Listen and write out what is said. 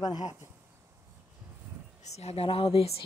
Gonna happen. See, I got all this.